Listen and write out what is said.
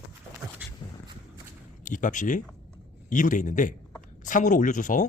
이 값이 2로 돼 있는데 3으로 올려줘서.